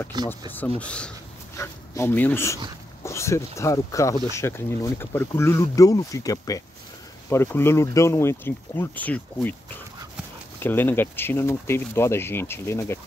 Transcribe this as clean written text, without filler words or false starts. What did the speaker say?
Que nós possamos, ao menos, consertar o carro da Chácara Nilônica para que o Luludão não fique a pé. Para que o Luludão não entre em curto-circuito. Porque Helena Gatina não teve dó da gente. Helena Gatina.